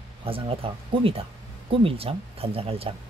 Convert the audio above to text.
화장하다, 꾸미다, 꾸밀 장, 단장할 장.